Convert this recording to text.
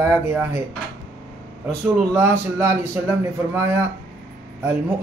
गया है। रसूलुल्लाह सल्लल्लाहु अलैहि वसल्लम ने फरमाया, अल।